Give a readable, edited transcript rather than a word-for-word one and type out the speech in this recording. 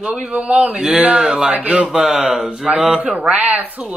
What we been wanting. Yeah, you know? Like good vibes, you know? You could ride to